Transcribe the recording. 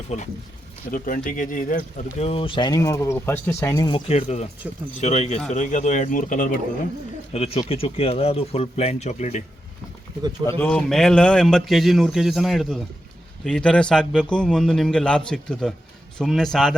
Full ಇದು 20 KG ಇದೆ. ಅದಕ್ಕೆ ಶೈನಿಂಗ್ ನೋಡ್ಕೋಬೇಕು. ಫಸ್ಟ್ ಶೈನಿಂಗ್ ಮುಖ್ಯ ಇರ್ತದೆ ಸಿರೋಹಿಗೆ. ಸಿರೋಹಿಗೆ ಅದು ಎರಡು ಮೂರು ಕಲರ್ ಬರ್ತದೆ. ಅದು ಚುಕ್ಕಿ ಚುಕ್ಕಿ ಅದ, ಅದು full plane chocolatey. ಅದು ಮೇಲ್ 80 ಕೆಜಿ, 100 ಕೆಜಿ ತನಕ ಇರ್ತದೆ. ಈ ಥರ ಸಾಕಬೇಕು, ಒಂದು ನಿಮಗೆ ಲಾಭ ಸಿಗ್ತದೆ. ಸುಮ್ಮನೆ ಸಾದಾ.